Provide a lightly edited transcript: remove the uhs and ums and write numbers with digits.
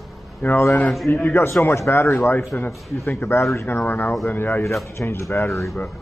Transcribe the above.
You know, then if you got so much battery life, and if you think the battery's going to run out, then yeah, you'd have to change the battery. But